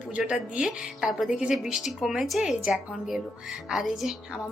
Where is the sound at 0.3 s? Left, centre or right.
Centre.